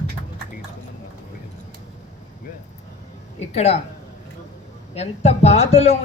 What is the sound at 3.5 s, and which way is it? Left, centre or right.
Speech, left.